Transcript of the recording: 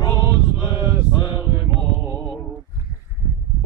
Розвеселимо.